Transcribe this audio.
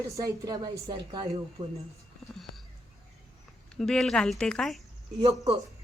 सावित्राबाई सारखा ह्यो पण. बेल घालते काय? एक.